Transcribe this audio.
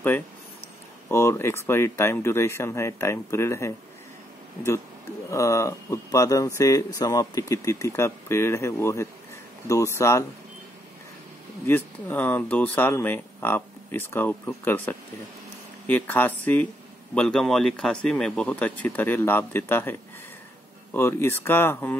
है और expiry time duration है, टाइम पीरियड है। जो उत्पादन से समाप्ति की तिथि का पीरियड है वो है 2 साल। जिस 2 साल में आप इसका उपयोग कर सकते हैं। ये खांसी, बलगम वाली खांसी में बहुत अच्छी तरह लाभ देता है और इसका हम।